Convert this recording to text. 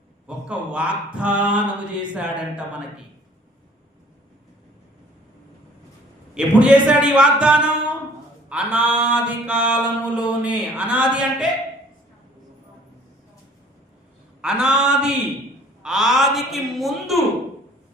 ఒక్క వాగ్దానము చేశాడంట మనకి. ఎప్పుడు చేశాడు ఈ వాగ్దానం? అనాది కాలములోనే. అనాది అంటే అనాది, ఆదికి ముందు.